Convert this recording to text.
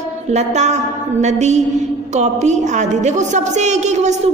लता, नदी, कॉपी आदि। देखो सबसे एक एक वस्तु।